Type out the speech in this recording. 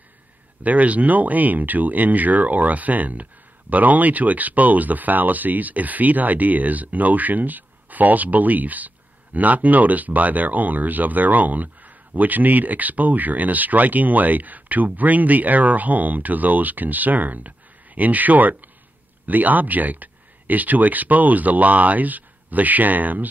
There is no aim to injure or offend, but only to expose the fallacies, effete ideas, notions, false beliefs, not noticed by their owners of their own, which need exposure in a striking way to bring the error home to those concerned. In short, the object is to expose the lies, the shams,